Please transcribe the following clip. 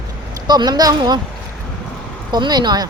ต้มน้ำเด้อของหนู ผมหน่อยๆ